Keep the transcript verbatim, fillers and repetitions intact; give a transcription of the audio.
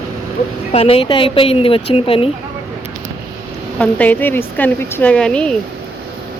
పని అయితే అయిపోయింది, వచ్చిన పని. కొంత అయితే రిస్క్ అనిపించినా కానీ.